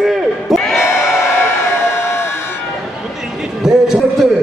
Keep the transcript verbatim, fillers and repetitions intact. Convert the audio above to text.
네, 적들.